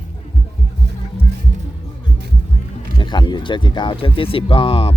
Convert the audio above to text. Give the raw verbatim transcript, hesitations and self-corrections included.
แข่งขันอยู่เชือกที่เก้าเชือกที่สิบก็